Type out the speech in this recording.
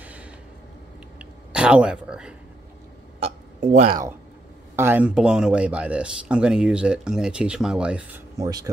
However, wow, I'm blown away by this. I'm going to use it. I'm going to teach my wife Morse code.